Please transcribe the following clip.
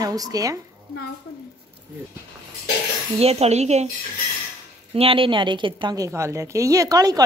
उसके हैं। ये थड़ी के न्यारे न्यारे खेतां के घाल रखे। ये काली काली।